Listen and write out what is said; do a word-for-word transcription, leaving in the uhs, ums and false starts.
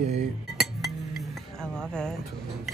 Mm, I love it.